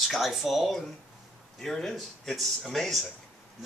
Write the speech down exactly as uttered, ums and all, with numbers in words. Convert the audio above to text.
Skyfall, and here it is. It's amazing.